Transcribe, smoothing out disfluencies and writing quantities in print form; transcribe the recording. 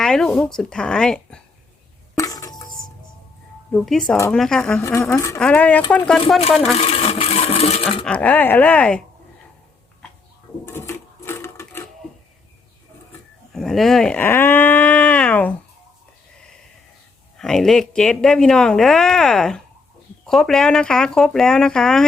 ายลูกสุดท้าย ลูกที่สองนะคะอ่ะอ่ะอ่ะเอาแล้วอย่าคนก่อนคนก่อนอ่ะ อ่ะอ่ะเลยเอาเลย เอามาเลยอ้าว ให้เลข7เด้อพี่น้องเด้อ ครบแล้วนะคะ ครบแล้วนะคะ